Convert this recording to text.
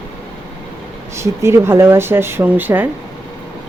স্মৃতির ভালোবাসার সংসার।